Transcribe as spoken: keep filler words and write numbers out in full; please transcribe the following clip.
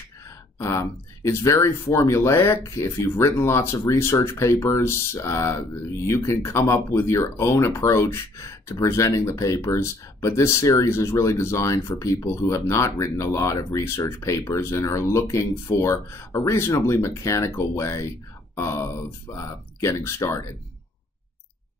Um, it's very formulaic. If you've written lots of research papers, uh, you can come up with your own approach to presenting the papers, but this series is really designed for people who have not written a lot of research papers and are looking for a reasonably mechanical way of uh, getting started.